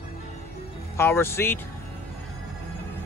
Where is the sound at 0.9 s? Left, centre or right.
Centre.